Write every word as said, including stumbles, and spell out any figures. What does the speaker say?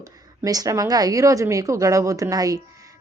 మిశ్రమంగా ఈరోజు మీకు గడవబోతున్నాయి.